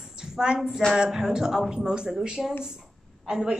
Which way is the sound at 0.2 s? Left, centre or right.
Centre.